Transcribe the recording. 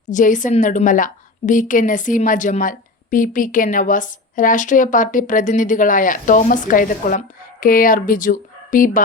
Jason Nedumala, VK Naseema Jamal, PPK Nawaz, രാഷ്ട്രീയ party പ്രതിനിധികളായ Thomas Kaithakkulam, KR Biju, P.